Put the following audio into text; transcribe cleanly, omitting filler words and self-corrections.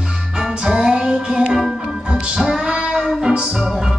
And taking a chance or